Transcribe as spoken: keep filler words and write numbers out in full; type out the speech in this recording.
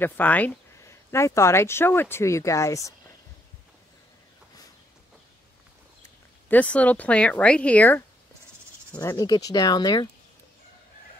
To find, and I thought I'd show it to you guys. This little plant right here, let me get you down there.